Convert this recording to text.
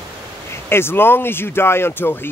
As long as you die on Tawheed.